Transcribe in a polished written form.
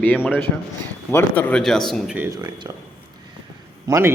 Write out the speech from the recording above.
2 મળે છે. વળતર રજા શું છે એ જોઈએ. ચાલો, માની.